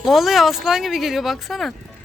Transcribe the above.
Vallahi aslan gibi geliyor baksana.